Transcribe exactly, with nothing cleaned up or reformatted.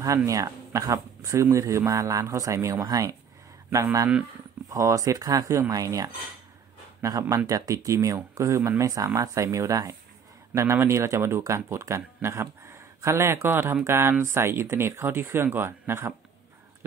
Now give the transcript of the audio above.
ท่านเนี่ยนะครับ ซื้อมือถือมาร้านเขาใส่เมลมาให้ ดังนั้นพอเซตค่าเครื่องใหม่เนี่ย นะครับ มันจะติด Gmail ก็คือมันไม่สามารถใส่เมลได้ ดังนั้นวันนี้เราจะมาดูการปลดกันนะครับ ขั้นแรกก็ทำการใส่อินเทอร์เน็ตเข้าที่เครื่องก่อนนะครับ